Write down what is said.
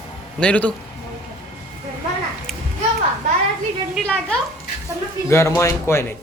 નહીં ઋતુ? ઘરમાં ના. જો બહાર આટલી ઠંડી લાગે તમને feel. ઘરમાં આવીને કોઈ નહીં.